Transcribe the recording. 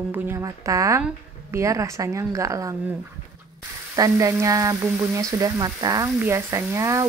Bumbunya matang biar rasanya nggak langu. Tandanya bumbunya sudah matang, biasanya